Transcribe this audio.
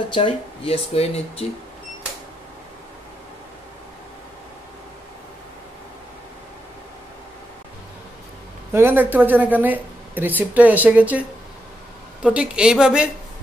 চাই, ইয়েস করে নিচ্ছি। তো এখানে দেখতে পাচ্ছেন এখানে রিসিপ্টটা এসে গেছে। তো ঠিক এইভাবে।